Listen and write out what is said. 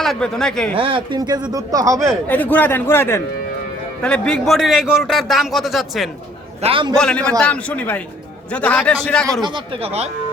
লাগবে তো নাকি? হ্যাঁ, 3 কেজি দুধ তো হবে। এদিকে ঘুরা দেন, ঘুরা দেন। তাহলে বিগ বডির এই গরুটার দাম কত চাচ্ছেন? দাম বলেন এবার, দাম শুনি ভাই, যেহেতু হাটের সেরা গরু। 60,000 টাকা ভাই।